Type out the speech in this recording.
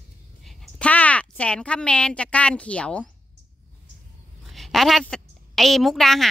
ถ้าแสนคำแมนจะก้านเขียว แล้วถ้าไอ้มุกดาหา